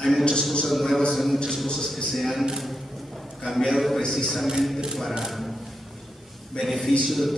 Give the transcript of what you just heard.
Hay muchas cosas nuevas, hay muchas cosas que se han cambiado precisamente para beneficio de